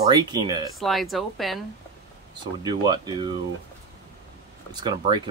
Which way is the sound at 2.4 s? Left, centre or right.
Centre.